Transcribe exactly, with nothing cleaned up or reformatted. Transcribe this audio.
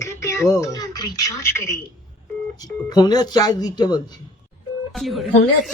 ও। ফোনে চার্জ দিতে বলছি। ফোনে।